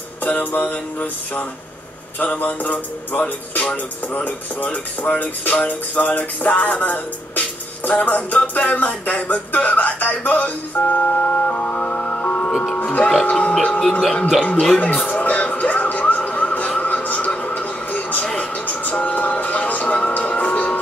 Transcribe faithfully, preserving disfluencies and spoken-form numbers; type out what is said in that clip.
Tryna buy Rolex, Rolex, Rolex, Rolex, Rolex, Rolex, Rolex, Diamond. Diamond, diamond, diamond, diamond, diamond.